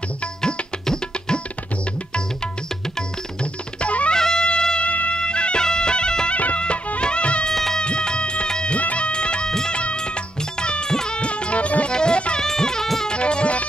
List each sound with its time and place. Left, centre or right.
3.8 s music: left
4.1 s music: left
4.8 s music: left
5.1 s music: left
5.6 s bagpipes: left
6.3 s music: left
7.0 s music: left
7.5 s music: centre
7.8 s music: left
8.7 s music: left
10.6 s a sound: left
11.1 s music: left
11.9 s music: left
13.1 s music: left